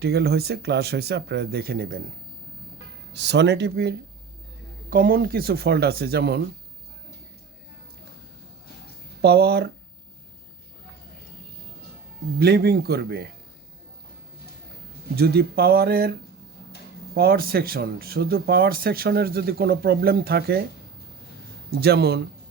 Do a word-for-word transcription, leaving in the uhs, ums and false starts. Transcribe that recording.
Practical হয়েছে, class হয়েছে, আপনারা দেখে নেবেন। সনি টিভির কমন কিছু ফল্ট আছে, যেমন পাওয়ার ব্লিবিং করবে। যদি পাওয়ারের পাওয়ার সেকশন, শুধু পাওয়ার সেকশনের যদি কোনো প্রবলেম থাকে, যেমন।